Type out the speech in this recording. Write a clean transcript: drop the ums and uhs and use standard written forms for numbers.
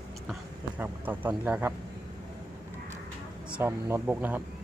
อ่ะครับต่อตอนที่แล้วครับ ซ่อมโน้ตบุ๊กนะครับ